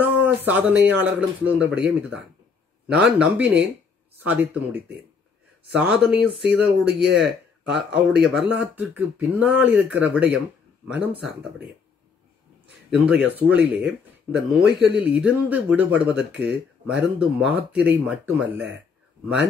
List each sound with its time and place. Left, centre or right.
0.0 s speech: centre
12.6 s speech: centre